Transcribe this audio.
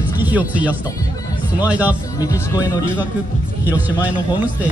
月日を費やした。その間、メキシコへの留学、広島へのホームステイ。